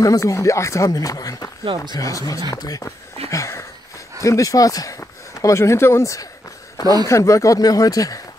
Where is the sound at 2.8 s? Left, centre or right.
Left.